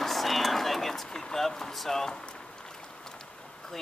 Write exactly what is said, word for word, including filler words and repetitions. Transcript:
Sand that gets kicked up, and so.